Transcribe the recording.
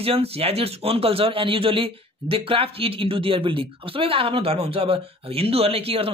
Has its own culture and usually they craft it into their building. अब सबैको आफ्नो धर्म हुन्छ। अब हिन्दूहरूले के गर्छ?